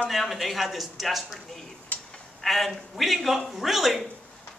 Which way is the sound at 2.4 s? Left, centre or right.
Centre.